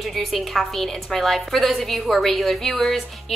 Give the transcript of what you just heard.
Introducing caffeine into my life. For those of you who are regular viewers, you